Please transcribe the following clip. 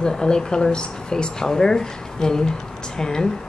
The LA Colors face powder in tan.